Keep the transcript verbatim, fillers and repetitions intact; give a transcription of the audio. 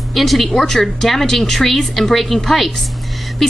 Into the orchard, damaging trees and breaking pipes.